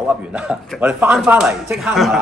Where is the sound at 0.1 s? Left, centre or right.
Centre.